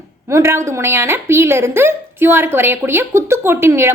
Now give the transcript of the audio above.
மூன்றாவது முனையான Pயிலிருந்து QRக்கு வரையக்கூடிய குத்துக்கோட்டின் நீளம்.